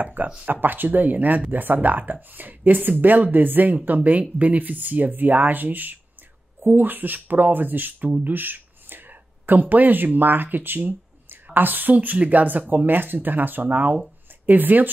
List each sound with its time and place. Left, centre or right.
0.0 s speech: right